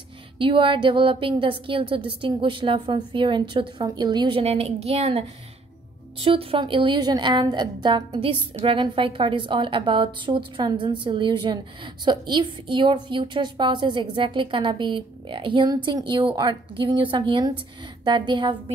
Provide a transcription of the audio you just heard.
You are developing the skill to distinguish love from fear and truth from illusion. And again, truth from illusion, and this dragonfly card is all about truth transcends illusion. So if your future spouse is exactly gonna be hinting you or giving you some hint that they have